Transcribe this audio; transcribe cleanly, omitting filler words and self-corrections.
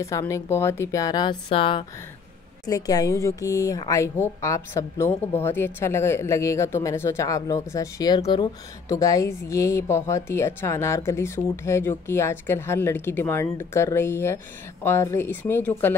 सामने एक बहुत ही प्यारा सा लेके आई हूँ जो कि I hope आप सब लोगों को बहुत ही अच्छा लगेगा। तो मैंने सोचा आप लोगों के साथ शेयर करूँ। तो गाइज़ ये बहुत ही अच्छा अनारकली सूट है जो कि आजकल हर लड़की डिमांड कर रही है और इसमें जो कलर।